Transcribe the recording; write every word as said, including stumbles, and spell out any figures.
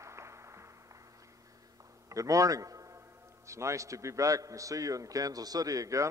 Good morning. It's nice to be back and see you in Kansas City again.